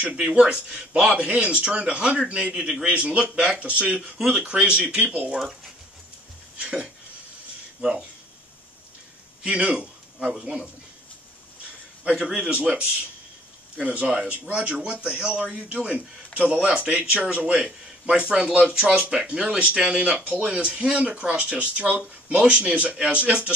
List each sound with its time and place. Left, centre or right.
0.2 s a man's voice: centre
1.2 s a man's voice: right
2.9 s speech: right
6.6 s speech: right
9.4 s speech: right
12.0 s a man's voice: right
17.2 s speech: right